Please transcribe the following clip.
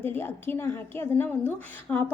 ಅಕ್ಕಿನ ಹಾಕಿ ಅದನ್ನು ಒಂದು.